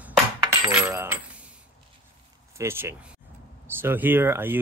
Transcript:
for fishing. So here I